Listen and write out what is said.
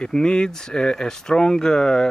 It needs a strong